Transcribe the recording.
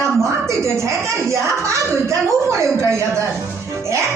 মাটিতে ঠেকাইয়া পা দুইখান উপরে উঠাইয়া দেয়। এক।